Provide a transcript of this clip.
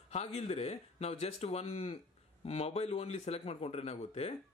ಹಾಗಿಲ್ದ್ರೆ ನಾವು just one mobile only select ಮಾಡ್ಕೊಂಡ್ರೆ ಏನಾಗುತ್ತೆ?